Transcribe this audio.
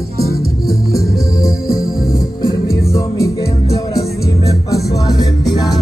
Permiso, mi gente, ahora sí me paso a retirar.